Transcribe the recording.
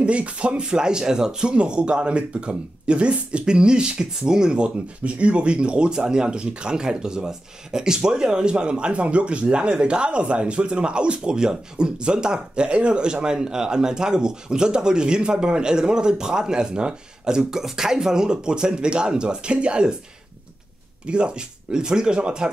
Weg vom Fleischesser zum Roganer mitbekommen. Ihr wisst, ich bin nicht gezwungen worden, mich überwiegend roh zu ernähren durch eine Krankheit oder sowas. Ich wollte ja noch nicht mal am Anfang wirklich lange Veganer sein, ich wollte es ja nur mal ausprobieren. Und Sonntag, erinnert Euch an mein Tagebuch, und Sonntag wollte ich auf jeden Fall bei meinen Eltern immer noch den Braten essen. Ne? Also auf keinen Fall 100% vegan und sowas, kennt ihr alles. Wie gesagt, ich verlinke Euch nochmal Tag.